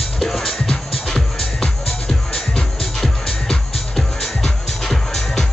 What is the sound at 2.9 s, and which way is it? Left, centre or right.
Music, centre.